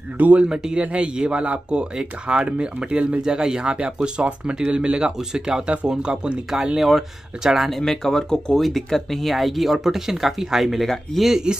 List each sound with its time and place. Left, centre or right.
0.4 s speech: centre
3.2 s speech: centre
6.5 s speech: centre
7.8 s speech: centre
8.5 s speech: centre